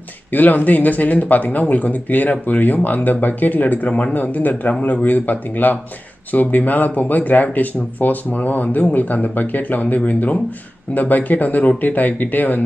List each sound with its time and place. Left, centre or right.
0.3 s speech: left